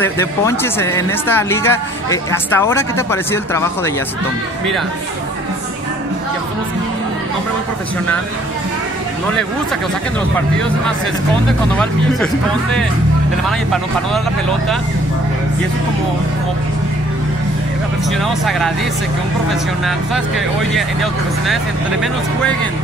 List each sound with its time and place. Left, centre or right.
0.0 s speech: centre
11.7 s speech: centre
20.7 s speech: centre